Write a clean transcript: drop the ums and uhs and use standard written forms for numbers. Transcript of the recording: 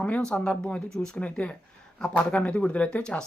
సమయం సందర్భం అయితే చూసుకుని అయితే ఆ పథకాన్ని అయితే విడుదలైతే చేస్తారు.